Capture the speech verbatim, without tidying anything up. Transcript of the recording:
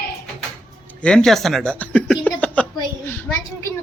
ఏం చేస్తున్నాడు? కింద పోయి మంచం కింద.